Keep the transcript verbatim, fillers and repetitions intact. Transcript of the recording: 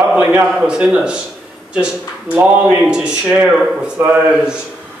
Bubbling up within us, just longing to share it with those.